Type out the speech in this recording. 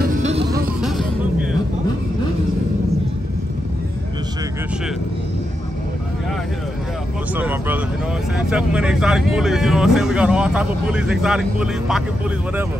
Good shit, good shit. What's up, my brother? You know what I'm saying? Chuck Money, exotic bullies, you know what I'm saying? We got all type of bullies, exotic bullies, pocket bullies, whatever.